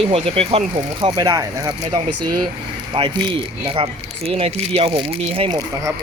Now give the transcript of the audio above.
หัวสเปคคอนผมเข้าไปได้นะครับ ไม่ต้องไปซื้อหลายที่นะครับ ซื้อในที่เดียวผมมีให้หมดนะครับ